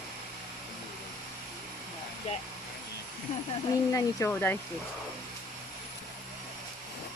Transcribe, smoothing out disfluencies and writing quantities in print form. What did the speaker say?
みんなに頂戴してる。